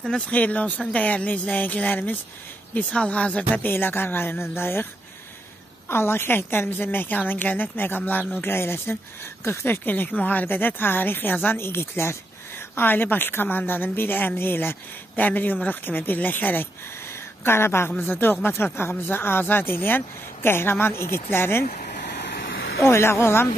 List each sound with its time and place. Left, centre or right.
0.3 s a woman's voice: left
3.5 s speech: left
5.9 s a woman's voice: left
22.8 s speech: left